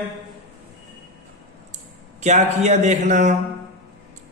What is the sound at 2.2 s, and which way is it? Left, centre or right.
A man's voice, right.